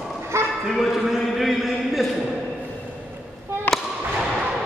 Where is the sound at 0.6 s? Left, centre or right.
Centre.